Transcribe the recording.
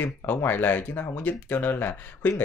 Ở ngoài lề chứ nó không có dính, cho nên là khuyến nghị.